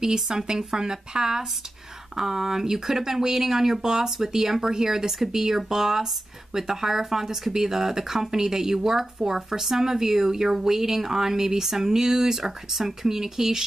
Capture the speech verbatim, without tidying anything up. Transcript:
Be something from the past. Um, you could have been waiting on your boss with the Emperor here. This could be your boss. With the Hierophant, this could be the, the company that you work for. For some of you, you're waiting on maybe some news or some communication.